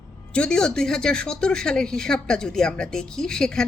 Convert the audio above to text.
যদিও 2017 সালের হিসাবটা যদি আমরা দেখি, সেখানে